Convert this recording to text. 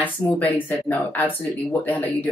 My small belly said no, absolutely, what the hell are you doing?